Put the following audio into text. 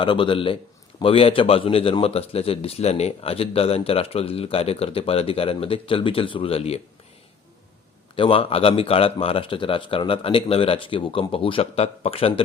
वारं बदललंय. मविआच्या बाजूने जनमत असल्याचे दिसल्याने अजितदादांच्या राष्ट्रवादीतील कार्यकर्ते, पदाधिकाऱ्यांमध्ये चलबिचल सुरू झाली आहे. तेव्हा आगामी काळात महाराष्ट्राच्या राजकारणात अनेक नवे राजकीय भूकंप होऊ शकतात. पक्षांतर.